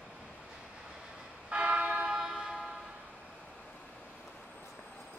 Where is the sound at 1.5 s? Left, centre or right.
Right.